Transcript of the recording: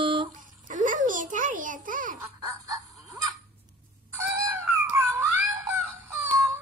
Tamam, yeter yeter.